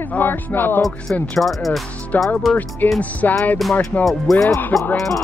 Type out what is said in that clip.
Oh, it's not focusing. Starburst inside the marshmallow with the graham